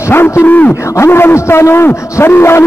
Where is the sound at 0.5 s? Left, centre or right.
Left.